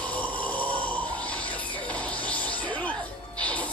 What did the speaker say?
消えろ。